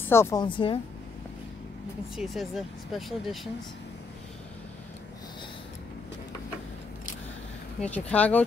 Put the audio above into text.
Cell phones here. You can see it says the special editions. You got your cargo.